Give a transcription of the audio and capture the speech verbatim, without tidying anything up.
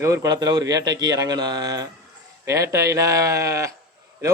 ஒரு குளத்துல ஒரு வேட்டைக்கு இறங்கினோம். வேட்டையில். ஏதோ.